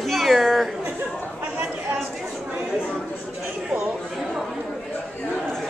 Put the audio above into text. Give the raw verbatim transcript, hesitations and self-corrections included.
Here. I had to ask three people.